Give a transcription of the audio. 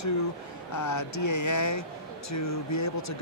To DAA to be able to